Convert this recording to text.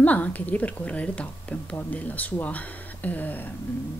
Ma anche di ripercorrere le tappe un po' della sua